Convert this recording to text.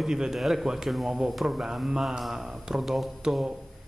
Di vedere qualche nuovo programma prodotto.